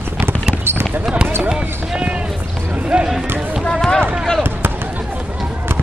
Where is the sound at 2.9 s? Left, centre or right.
Right.